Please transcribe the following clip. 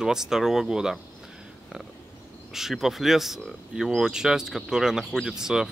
22 года. Шипов лес, его часть, которая находится в